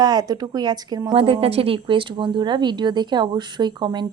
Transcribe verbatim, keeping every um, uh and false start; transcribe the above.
এতটুকুই আজকের মতো। তোমাদের কাছে রিকোয়েস্ট বন্ধুরা, ভিডিও দেখে অবশ্যই কমেন্ট।